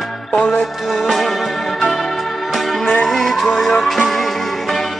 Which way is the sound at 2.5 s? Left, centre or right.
Centre.